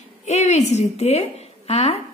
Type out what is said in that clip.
એવી જ રીતે આ.